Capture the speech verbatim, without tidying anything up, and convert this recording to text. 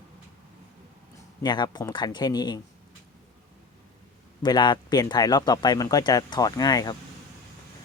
เนี่ยครับผมขันแค่นี้เอง เวลาเปลี่ยนถ่ายรอบต่อไปมันก็จะถอดง่ายครับ